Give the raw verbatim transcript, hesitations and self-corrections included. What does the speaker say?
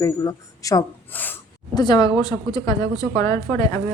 এগুলো সব। তো জামা কাপড় সব কিছু কাচাকুচো করার পরে আমি।